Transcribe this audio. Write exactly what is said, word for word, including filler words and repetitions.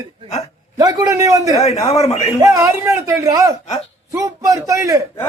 ஆ? என் கூட நீ வந்து. ஏய், நான் வர மாட்டேன். ஏய், அருமையான தொழில்டா, சூப்பர் தொழில்.